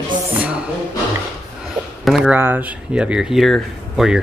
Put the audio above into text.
In the garage, you have your heater or your